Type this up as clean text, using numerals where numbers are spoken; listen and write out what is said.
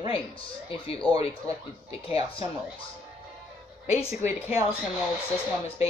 Rings if you've already collected the Chaos Emeralds. Basically, the Chaos Emerald system is based